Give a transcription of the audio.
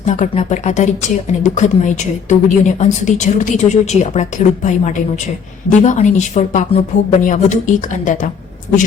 ઘટના પર આધારિત છે અને દુઃખદમય છે, તો વિડીયોને અંત સુધી જરૂરથી જોજો, જે આપણા ખેડૂત ભાઈ માટેનો છે. દીવા અને નિષ્ફળ પાકનો ભોગ બન્યા વધુ એક અન્નદાતા.